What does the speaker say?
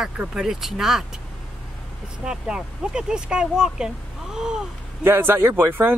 Darker, but it's not. It's not dark. Look at this guy walking. Oh, Yeah, is that your boyfriend?